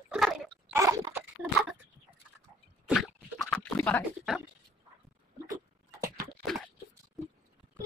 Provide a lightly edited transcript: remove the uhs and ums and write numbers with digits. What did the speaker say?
है ना?